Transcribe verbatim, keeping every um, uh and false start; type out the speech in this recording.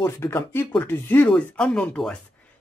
Force become equal to zero is unknown to us.